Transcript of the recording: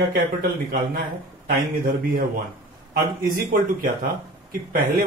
Capital निकालना है, time इधर भी है 1। अब is equal to क्या था कि पहले।